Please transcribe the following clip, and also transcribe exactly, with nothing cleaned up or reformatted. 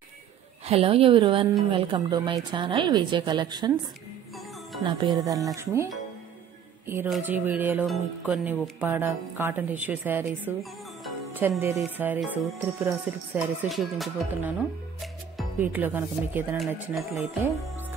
Hello everyone, welcome to my channel Vijay Collections. నా పేరు ధనలక్ష్మి. ఈరోజు ఈ వీడియోలో మీకు కొన్ని Uppada cotton tissue saris, Chanderi saris, Tripura silk saris చూపించబోతున్నాను. వీటిలో కనుక మీకు ఏదైనా నచ్చినట్లయితే.